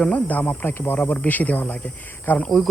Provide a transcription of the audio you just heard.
জন্য দাম আপনাকে বরাবর বেশি দেওয়া লাগে, কারণ ওইগুলো।